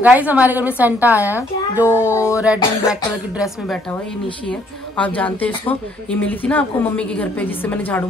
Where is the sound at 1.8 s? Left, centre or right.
Centre.